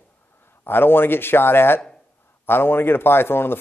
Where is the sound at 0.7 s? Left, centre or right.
Left.